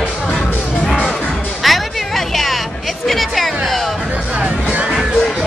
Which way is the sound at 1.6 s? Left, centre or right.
Centre.